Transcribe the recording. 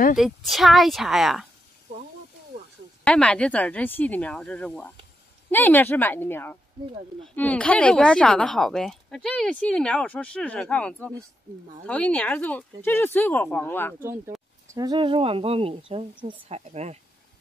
得掐一掐呀。黄瓜不往上。哎，买的籽儿，这细的苗，这是我那面是买的苗。那边是买。嗯，看哪边长得好呗。这个细的苗，我说试试看我种，头一年种，这是水果黄瓜。这是碗苞米，这采呗。